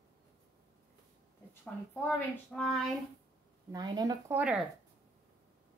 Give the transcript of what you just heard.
The 24-inch line, 9 1/4.